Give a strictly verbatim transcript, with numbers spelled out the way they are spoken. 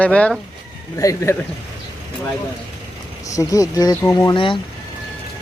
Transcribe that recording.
Driver? Driver. Driver. Sige, gilid mo muna yan.